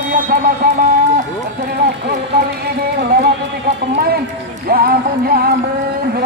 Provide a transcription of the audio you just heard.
Lihat sama-sama, terjadilah gol kali ini melewati tiga pemain. Ya ampun, ya ampun.